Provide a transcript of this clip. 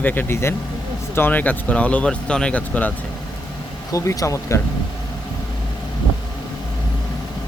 একটা ডিজাইন, স্টোনের কাজ করা, অল ওভার স্টোনের কাজ করা আছে, খুবই চমৎকার।